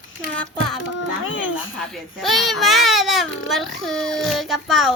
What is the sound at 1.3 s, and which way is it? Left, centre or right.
Speech, left.